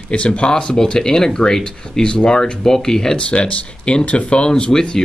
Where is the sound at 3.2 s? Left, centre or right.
Left.